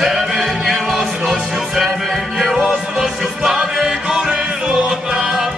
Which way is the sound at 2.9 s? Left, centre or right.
Centre.